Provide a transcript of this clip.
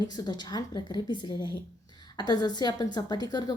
सुद्धा छान प्रकारे भिजलेले आहे. आता जसे आपण चपाती करतो.